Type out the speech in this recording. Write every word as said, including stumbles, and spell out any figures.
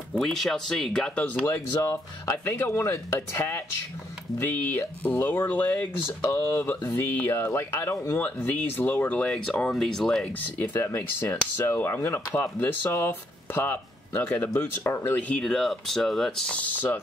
We shall see. Got those legs off. I think I want to attach the lower legs of the, uh, like, I don't want these lower legs on these legs, if that makes sense. So I'm going to pop this off, pop, okay, the boots aren't really heated up, so that sucks.